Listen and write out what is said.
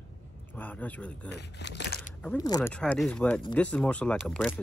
Wow, that's really good. I really want to try this, but this is more so like a breakfast.